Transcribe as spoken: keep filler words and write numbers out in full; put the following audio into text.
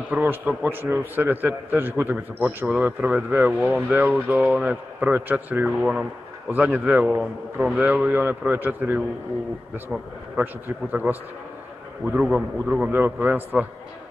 Prvo što počinju serije te, težih utakmica, počevo od ove prve dve u ovom delu do one prve četiri u onom, od zadnje dve u ovom prvom delu i one prve četiri u, u, gde smo praktično tri puta gosti u drugom, u drugom delu prvenstva.